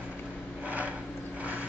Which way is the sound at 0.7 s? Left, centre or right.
Right.